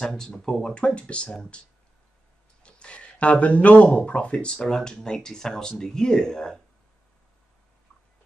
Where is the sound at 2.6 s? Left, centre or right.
Left.